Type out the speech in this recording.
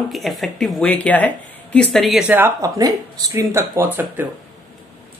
कि effective way क्या है, किस तरीके से आप अपने स्ट्रीम तक पहुंच सकते हो।